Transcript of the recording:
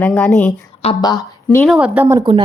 అనగానే, అబ్బా నేను వద్దామనుకున్నాను.